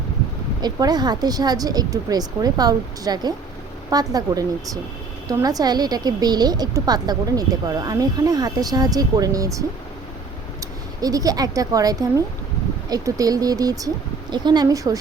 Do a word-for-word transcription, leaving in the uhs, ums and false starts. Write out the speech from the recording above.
এরপরে হাতের সাহায্যে একটু প্রেস করে পাউরুটিটাকে পাতলা করে নিচ্ছি। তোমরা চাইলে এটাকে বেলে একটু পাতলা করে নিতে পারো। আমি এখানে হাতের সাহায্যেই করে নিয়েছি। এদিকে একটা কড়াইতে আমি একটু তেল দিয়ে দিয়েছি। এখানে আমি সর্ষে।